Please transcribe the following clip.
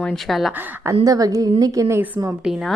இன்ஷா அல்லாஹ். அந்த வகையில் இன்றைக்கி என்ன இஸ்மு அப்படின்னா,